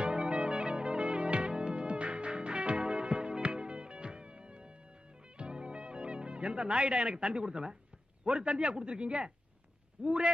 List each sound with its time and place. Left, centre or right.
0.0 s music: right
7.3 s a woman's voice: right